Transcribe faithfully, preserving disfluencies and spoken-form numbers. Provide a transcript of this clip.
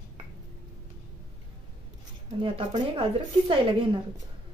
आणि आता आपण हे गाजर किसायला घेणार आहोत.